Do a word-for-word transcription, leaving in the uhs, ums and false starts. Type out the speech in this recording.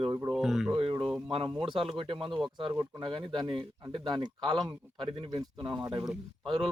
ఇప్పుడు ఇప్పుడు మనం మూడు సార్లు కొట్టే మందు ఒకసారి కొట్టుకున్నా కానీ దాన్ని అంటే దాని కాలం పరిధిని పెంచుతున్నాం అన్నమాట. ఇప్పుడు పది రోజులు.